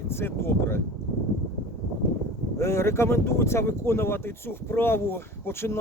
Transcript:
Це добре. Рекомендується виконувати цю вправу починаючи.